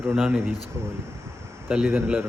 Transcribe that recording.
రుణాన్ని తీర్చుకోవాలి. తల్లిదండ్రుల.